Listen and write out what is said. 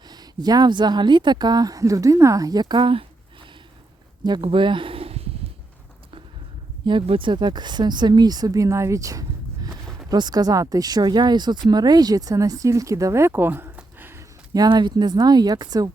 Я взагалі така людина, яка, якби це так самій собі навіть розказати, що я і соцмережі — це настільки далеко, я навіть не знаю, як це.